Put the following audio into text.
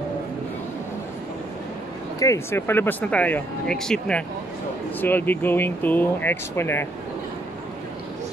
Okay, so palabas na tayo. Exit na. So I'll be going to Expo na.